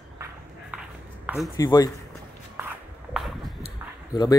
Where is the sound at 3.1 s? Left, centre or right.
Centre.